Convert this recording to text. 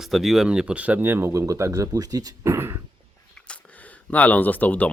Zostawiłem niepotrzebnie, mogłem go także puścić. No ale on został w domu.